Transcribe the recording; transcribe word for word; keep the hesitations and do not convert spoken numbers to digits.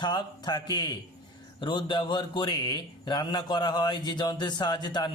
ছাপ থাকে। রোদ ব্যবহার করে রান্না করা হয় যে যন্ত্রের সাহায্যে তার।